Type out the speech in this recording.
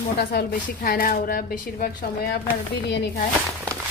মোটা চাউল বেশি খায় না, ওরা বেশিরভাগ সময় আপনার বিরিয়ানি খায়।